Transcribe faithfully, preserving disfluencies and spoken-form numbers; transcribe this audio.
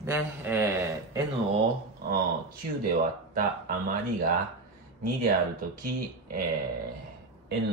で、えー、n をきゅうで割った余りがにであるとき、えー、n